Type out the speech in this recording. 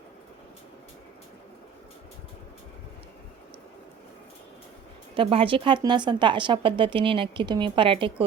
तर भाजी खात नसेल तर अशा पद्धतीने नक्की तुम्ही पराठे करू.